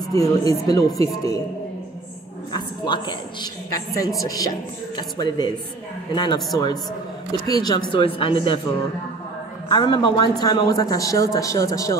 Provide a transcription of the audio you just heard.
Still is below 50. That's blockage. That's censorship. That's what it is. The Nine of Swords, the Page of Swords, and the Devil. I remember one time I was at a shelter.